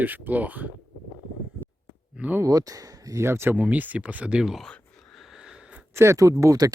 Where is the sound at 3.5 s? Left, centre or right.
Right.